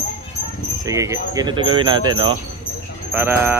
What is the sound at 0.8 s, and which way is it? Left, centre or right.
Speech, centre.